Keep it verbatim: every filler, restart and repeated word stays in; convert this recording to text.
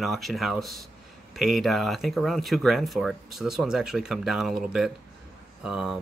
Auction house. Paid, uh, I think, around two grand for it. So this one's actually come down a little bit. Um,